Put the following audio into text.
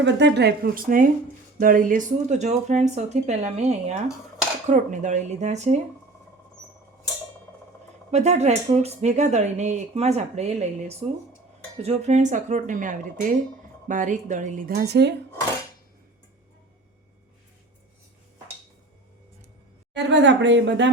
બધા ડ્રાયફ્રૂટ્સને દળી લેશું. તો જો ફ્રેન્ડ્સ, સૌથી પહેલાં મેં અહીંયા અખરોટને દળી લીધા છે. બધા ડ્રાયફ્રૂટ્સ ભેગા દળીને એકમાં જ આપણે લઈ લેશું. તો જો ફ્રેન્ડ્સ, અખરોટને મેં આવી રીતે બારીક દળી લીધા છે. ત્યારબાદ આપણે બદામ.